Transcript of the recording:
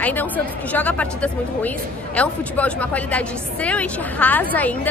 Ainda é um Santos que joga partidas muito ruins, é um futebol de uma qualidade extremamente rasa ainda.